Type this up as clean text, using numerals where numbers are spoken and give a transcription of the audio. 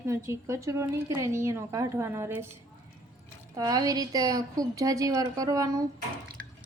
જે કચરો નીકળે ને એનો કાઢવાનો રહેશે. તો આવી રીતે ખૂબ ઝાઝી વાર કરવાનું.